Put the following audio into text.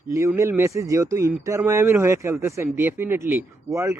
Lionel Messi যেহেতু inter মায়ামির হয়ে খেলতেছেন, definitely world